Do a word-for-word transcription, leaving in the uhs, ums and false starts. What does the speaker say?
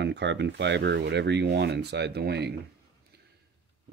Carbon fiber, whatever you want inside the wing.